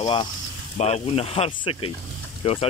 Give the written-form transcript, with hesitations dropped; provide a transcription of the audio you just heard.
باغونه هر څه کوي. یو سړی.